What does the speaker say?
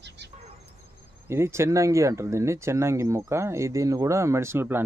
ఇది చెన్నంగి అంటారు దీన్ని, చెన్నంగి మొక్క. దీన్ని కూడా మెడిసినల్ ప్లాంట్.